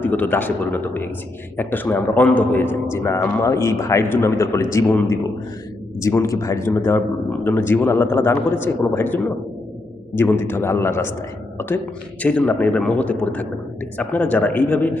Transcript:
ব্যক্তিগত দাসে পরিণত হয়ে গেছি। একটা সময় আমরা অন্ধ হয়ে যাই যে না, আমার এই ভাইয়ের জন্য আমি দরকার হলে জীবন দিব। জীবন কি ভাইয়ের জন্য দেওয়ার জন্য জীবন আল্লাহ তাআলা দান করেছে কোনো ভাইয়ের জন্য? জীবন দিতে হবে আল্লাহর রাস্তায়। অতএব সেই জন্য আপনি এবার মোহতে পড়ে থাকবেন, ঠিক আছে? আপনারা যারা এইভাবে।